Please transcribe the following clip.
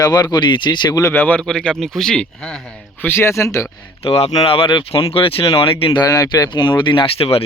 ব্যবহার করিয়েছি, সেগুলো ব্যবহার করে কি আপনি খুশি? হ্যাঁ হ্যাঁ। খুশি আছেন তো? তো আপনারা আবার ফোন করেছিলেন অনেক দিন ধরে, আমি প্রায় 15 দিন আসতে পারি।